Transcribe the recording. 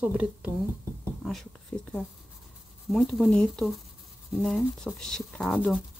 Sobretom, acho que fica muito bonito, né? Sofisticado.